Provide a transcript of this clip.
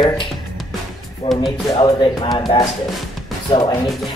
For me to elevate my basket. So I need to